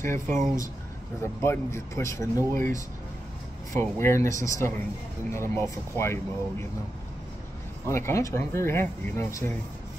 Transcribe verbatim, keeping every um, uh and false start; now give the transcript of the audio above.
Headphones. There's a button you just push for noise, for awareness and stuff, and another mode for quiet mode, you know. On the contrary, I'm very happy, you know what I'm saying?